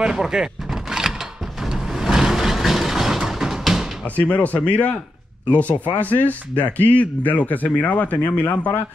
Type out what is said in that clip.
Ver por qué. Así mero se mira. Los sofaces de aquí, de lo que se miraba, tenía mi lámpara.